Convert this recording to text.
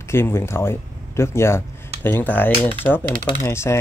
Kim huyền thoại trước giờ. Thì hiện tại shop em có hai size.